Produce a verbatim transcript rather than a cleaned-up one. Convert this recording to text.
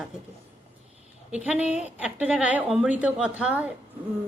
থেকে। এখানে একটা জায়গায় অমৃত কথা।